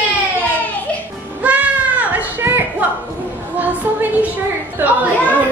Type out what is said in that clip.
Yay! Wow, a shirt. Wow, wow, so many shirts. Oh, yeah.